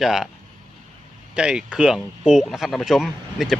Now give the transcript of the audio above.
จะใจ๊เครื่องปลูกนะครับท่านผู้ชม นี่จะ